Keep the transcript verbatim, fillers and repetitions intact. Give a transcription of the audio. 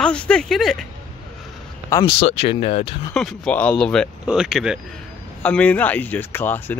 Fantastic, isn't it? I'm such a nerd, but I love it. Look at it. I mean, that is just class, isn't it?